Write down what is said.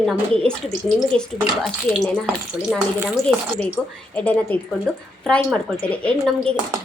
ನಮಗೆ ಎಷ್ಟು ಬೇಕು, ನಿಮಗೆ ಎಷ್ಟು ಬೇಕು ಅಷ್ಟು ಎಣ್ಣೆನ ಹಾಕಿಕೊಳ್ಳಿ. ನಾನಿಲ್ಲಿ ನಮಗೆ ಎಷ್ಟು ಬೇಕು ಎಣ್ಣೆನ ತೆಗೆದುಕೊಂಡು ಫ್ರೈ ಮಾಡ್ಕೊಳ್ತೇನೆ. ಎಣ್ಣೆ ನಮಗೆ.